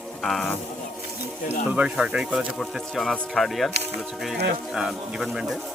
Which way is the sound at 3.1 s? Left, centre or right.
Centre.